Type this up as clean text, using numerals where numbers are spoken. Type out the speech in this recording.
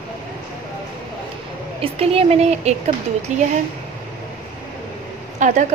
इसके लिए मैंने 1 कप दूध लिया है, आधा कप।